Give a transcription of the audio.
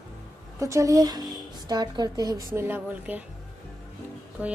तो चलिए स्टार्ट करते हैं बिस्मिल्लाह बोल के। तो।